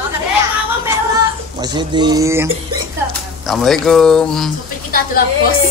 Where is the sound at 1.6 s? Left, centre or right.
Centre.